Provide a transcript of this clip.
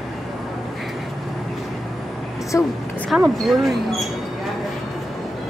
It's kind of blurry.